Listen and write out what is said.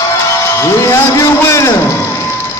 We have your winner.